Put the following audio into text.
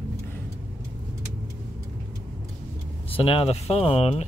So now the phone